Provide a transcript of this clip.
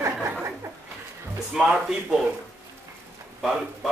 Smart people.